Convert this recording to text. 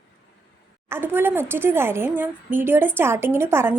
അതുപോലെ മറ്റൊരു കാര്യം ഞാൻ വീഡിയോയുടെ സ്റ്റാർട്ടിങ്ങിൽ.